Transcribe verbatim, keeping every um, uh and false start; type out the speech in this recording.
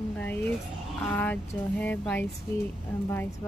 Guys आज जो है बाईसवीं बाईसवा।